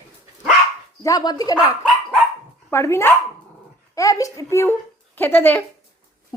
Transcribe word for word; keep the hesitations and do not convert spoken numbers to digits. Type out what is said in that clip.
যা বড়দিকে ডাক, পারবি না? এ মিষ্টি পিউ, খেতে দে।